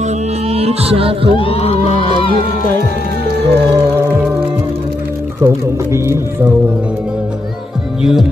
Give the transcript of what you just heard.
Cha không là những cánh cò, không vì giàu như.